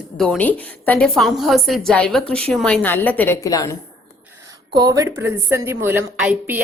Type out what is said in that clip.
ധോണി തന്റെ ഫാം ഹൗസിൽ ജൈവ കൃഷിയുമായി നല്ല തിരക്കിലാണ്. കോവിഡ് പ്രതിസന്ധി മൂലം IPL.